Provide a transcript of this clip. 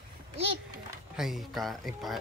Lito. Hei ka,